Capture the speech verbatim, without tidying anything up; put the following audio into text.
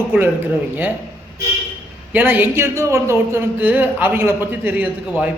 ஊருக்குள்ளே இருக்கிறவங்க. ஏன்னா எங்கேருந்தோ வந்த ஒருத்தனுக்கு அவங்கள பற்றி தெரியறதுக்கு வாய்ப்பு.